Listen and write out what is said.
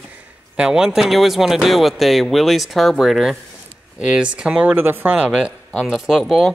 Now, one thing you always want to do with a Willys carburetor is come over to the front of it on the float bowl.